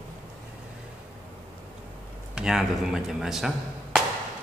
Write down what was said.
Για να το δούμε και μέσα.